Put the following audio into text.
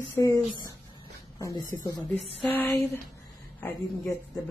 And this is over this side. I didn't get the